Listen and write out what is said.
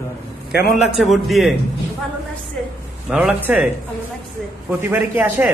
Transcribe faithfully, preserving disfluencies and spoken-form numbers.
কেমন লাগছে ভোট দিয়ে? ভালো লাগছে। ভালো লাগছে? ভালো লাগছে। প্রতিবারে কি আসে?